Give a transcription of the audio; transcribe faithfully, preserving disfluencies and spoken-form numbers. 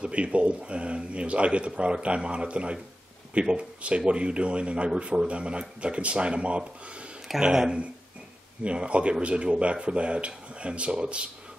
The people, and you know, as I get the product, I'm on it, then I people say, what are you doing? And I refer them, and I, I can sign them up. Got it. And you know, I'll get residual back for that. And so it's